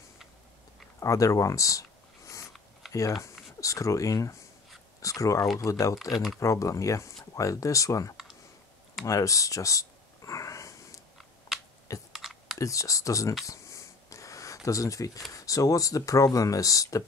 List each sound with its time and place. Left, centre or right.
0.9 s a sound: left
2.8 s typing: centre
3.2 s speech: left
6.1 s speech: centre
6.4 s speech: left
9.0 s a sound: left
11.1 s biting: centre
12.1 s computer keyboard: centre
12.5 s speech: left
13.5 s a sound: left
15.3 s speech: left